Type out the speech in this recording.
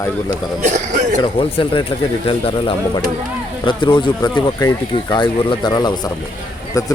కాయగూరల ధరలు ఇక్కడ హోల్సేల్ రేట్లకే రిటైల్ ధరలు అమ్మబడింది. ప్రతిరోజు ప్రతి ఒక్క ఇంటికి కాయగూరల ధరలు అవసరము. ప్రతి.